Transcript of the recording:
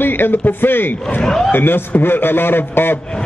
And the profane. And that's what a lot of our